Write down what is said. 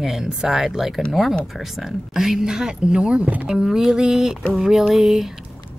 Inside like a normal person. I'm not normal. I'm really, really